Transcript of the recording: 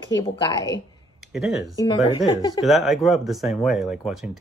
Cable guy. It is, but it is. Because I grew up the same way, like watching